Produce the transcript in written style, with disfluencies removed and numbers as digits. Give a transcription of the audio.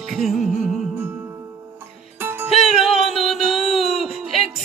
Her anını.